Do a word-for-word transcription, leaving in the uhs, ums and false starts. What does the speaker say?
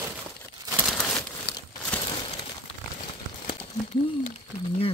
งาม